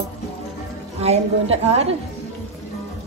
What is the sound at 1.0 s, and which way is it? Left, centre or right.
Speech, right.